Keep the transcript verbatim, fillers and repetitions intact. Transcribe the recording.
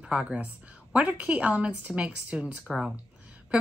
Progress. What are key elements to make students grow?